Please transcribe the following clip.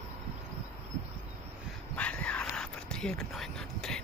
Vale, agarrar la partida que no venga el tren.